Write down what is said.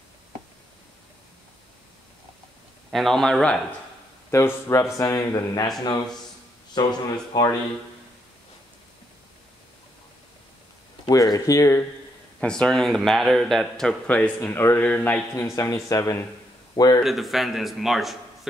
And on my right, those representing the National Socialist Party. We are here concerning the matter that took place in earlier 1977, where the defendants marched.